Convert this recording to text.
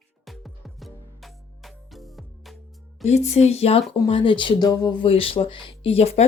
Дивіться, як у мене чудово вийшло. І я впевнена,